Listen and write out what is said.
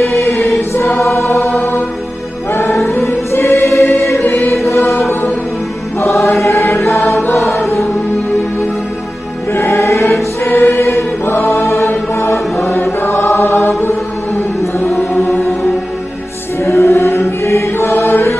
തൻ ജീവിതവും മരണമതും രക്ഷയിൻ മർമ്മമതാകുന്നു. ശുദ്ധി.